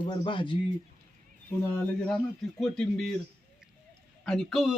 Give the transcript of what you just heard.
भाजी, पुन्हा लगेच रानातली कोथिंबीर आणि कव.